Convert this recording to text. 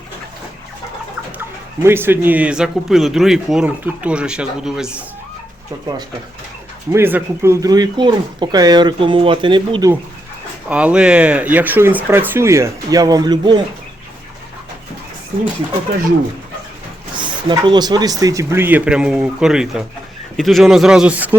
Ми сьогодні закупили другий корм. Тут теж зараз буду весь в какашках. Ми закупили другий корм, поки я його рекламувати не буду. Але якщо він спрацює, я вам в будь-якому случаї покажу. Напилось води, стоїть і блює прямо у корито. І тут же воно зразу.